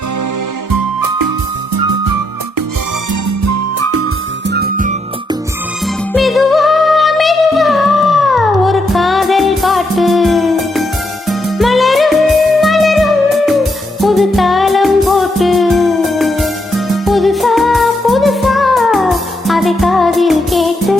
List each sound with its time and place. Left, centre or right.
0.7 s music: right
3.1 s music: right; by 5.4 s centre
6.1 s music: centre